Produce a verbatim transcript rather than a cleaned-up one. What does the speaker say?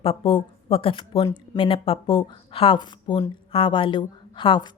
పప్పు, ఒక స్పూన్ మినపప్పు, హాఫ్ స్పూన్ ఆవాలు, హాఫ్.